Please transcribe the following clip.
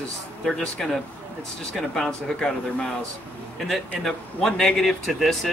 They're just gonna, it's just gonna bounce the hook out of their mouths. And the one negative to this